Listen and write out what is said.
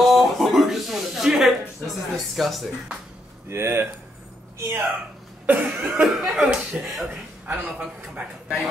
Oh shit! This is disgusting. Yeah. Yeah. Oh shit. Okay. I don't know if I'm going to come back up.